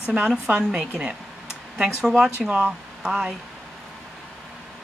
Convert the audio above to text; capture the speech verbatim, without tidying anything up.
Amount of fun making it. Thanks for watching all. Bye.